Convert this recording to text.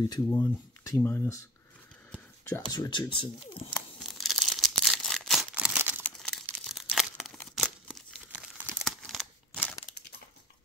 3, 2, 1, T minus. Josh Richardson.